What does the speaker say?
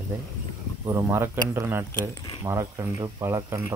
ஒரு மரக்கன்று நட்டு மரக்கன்று பழக்கன்று.